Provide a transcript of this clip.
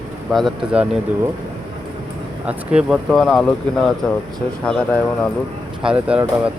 বাজারটা জানিয়ে দেব। আজকে বর্তমান আলু কেনা বেচা হচ্ছে সাদা ডায়মন্ড আলু 13.5 টাকা।